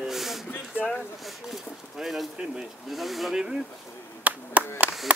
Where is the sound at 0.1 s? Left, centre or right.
Centre.